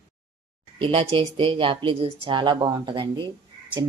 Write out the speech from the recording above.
ఇలా చేస్తే Apple juice చాలా బాగుంటుందండి. చిన్న.